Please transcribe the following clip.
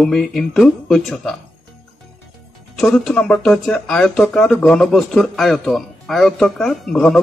ভূমি ইন্টু উচ্চতা। চতুর্থ নম্বরটা হচ্ছে আয়তকার ঘনবস্তুর আয়তন। আয়তকার ঘন।